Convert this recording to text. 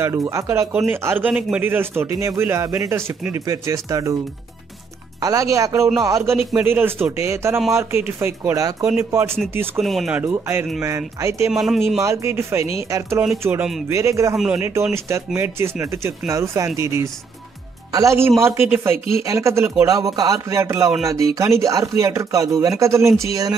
అక్కడ కొన్ని organic materials తోటి నెబ్యులా బెనిటర్ షిప్ ని రిపేర్ చేస్తాడు. అలాగే అక్కడ ఉన్న ఆర్గానిక్ మెటీరియల్స్ తోటే తన మార్క్ 85 కూడా కొన్ని పార్ట్స్ ని తీసుకుని ఉన్నాడు ఐరన్ మ్యాన్. అయితే మనం ఈ మార్క్ 85 ని ఎర్త్ లోని చూడం, వేరే గ్రహంలోని Tony Stark made చేసినట్టు చెప్తున్నారు ఫ్యాన్ థీరీస్. అలాగే ఈ మార్క్ 85 కి వెనకతలు కూడా ఒక ఆర్క్ రియాక్టర్ లా ఉన్నది, కానీ ఇది ఆర్క్ రియాక్టర్ కాదు. వెనకతల నుంచి ఏదైనా